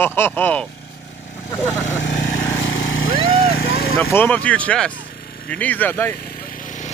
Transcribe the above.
Oh. Now pull them up to your chest. Your knees up.